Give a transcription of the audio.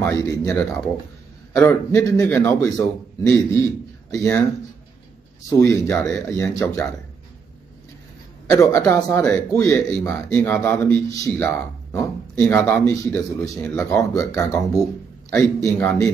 မာရေးတွေညက်တတ်တာပေါ့။အဲ့တော့နှစ်တစ်နှစ်ကနောက်ပိတ်ဆုံးနေ့သည်အရန်စိုးရိမ်ကြတယ်အရန်ကြောက်ကြတယ်။အဲ့တော့အတာစားတယ်ကိုယ့်ရဲ့အိမ်မှာအင်္ဂါသားသမီးရှိလားနော်။အင်္ဂါသားသမီးရှိတယ်ဆိုလို့ရှိရင်၎င်းအတွက်ကံကောင်းဖို့အဲ့အင်္ဂါနေ့။